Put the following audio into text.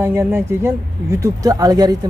Keyin YouTube'da algoritm.